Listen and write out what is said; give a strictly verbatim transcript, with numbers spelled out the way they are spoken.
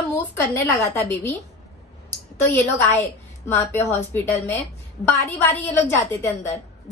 Move करने लगा था बेबी, तो ये लोग आए वहां पे हॉस्पिटल में, बारी बारी ये लोग जाते थे अंदर।